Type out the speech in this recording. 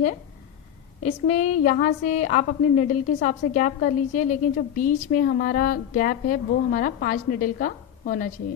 है। इसमें यहाँ से आप अपनी निडल के हिसाब से गैप कर लीजिए, लेकिन जो बीच में हमारा गैप है वो हमारा 5 निडल का होना चाहिए।